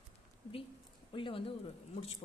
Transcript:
இப்படி உள்ளே வந்து ஒரு முடிச்சு.